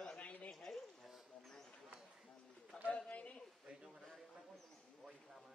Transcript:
ថ្ងៃនេះហើយបើថ្ងៃនេះ ពេលខ្ញុំណារៀនឡើងអូយ។